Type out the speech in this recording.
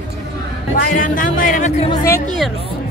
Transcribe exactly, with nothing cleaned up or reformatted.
Bayramdan bayrama kırmızı et yiyoruz.